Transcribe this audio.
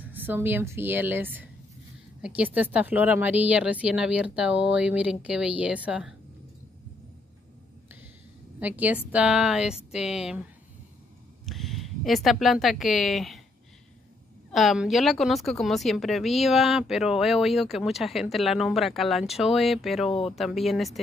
Son bien fieles. Aquí está esta flor amarilla recién abierta hoy. Miren qué belleza. Aquí está esta planta que yo la conozco como siempre viva, pero he oído que mucha gente la nombra calanchoe, pero también